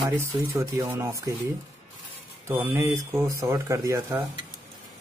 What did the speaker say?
हमारी स्विच होती है ऑन ऑफ के लिए, तो हमने इसको शॉर्ट कर दिया था।